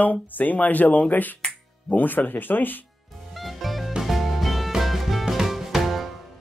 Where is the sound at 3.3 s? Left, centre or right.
Centre.